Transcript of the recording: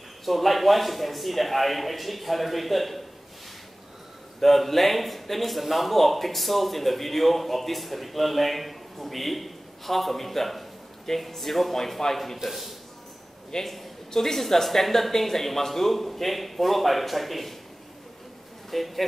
So likewise, you can see that I actually calibrated the length, that means the number of pixels in the video of this particular length to be half a meter, okay, 0.5 meters. Okay, so this is the standard things that you must do, okay, followed by the tracking. Okay, can